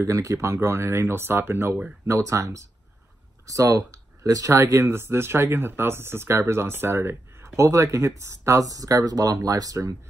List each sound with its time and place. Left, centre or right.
0.0 s speech: right
4.6 s speech: right